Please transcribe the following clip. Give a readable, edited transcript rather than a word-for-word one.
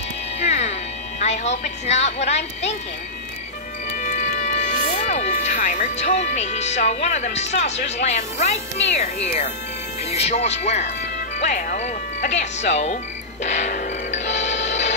I hope it's not what I'm thinking. One old-timer told me he saw one of them saucers land right near here. Can you show us where? Well, I guess so.